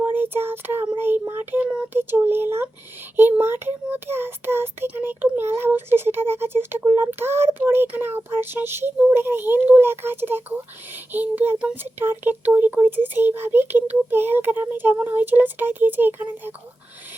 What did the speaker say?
পরে যাত্রা আমরা এই মাঠের মধ্যে চলে এলাম। এই মাঠের মধ্যে আস্তে আস্তে এখানে একটু মেলা বসেছে, সেটা দেখার চেষ্টা করলাম। তারপরে এখানে অপারেশন সিঁদুর, এখানে হিন্দু লেখা আছে, দেখো হিন্দু একদম সে টার্গেট তৈরি করেছে সেইভাবেই, কিন্তু পেহেলগামে যেমন হয়েছিল সেটাই দিয়েছে এখানে দেখো।